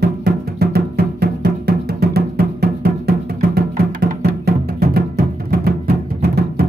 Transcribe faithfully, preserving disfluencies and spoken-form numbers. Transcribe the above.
(no speech)